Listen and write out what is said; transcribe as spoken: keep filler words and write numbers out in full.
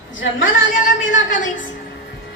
जन्माला आल्याला मेला का नाहीस?